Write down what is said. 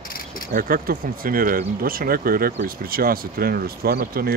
Super. E, kako to funkcionira? Došao neko i rekao, ispričavam se treneru, stvarno to nije.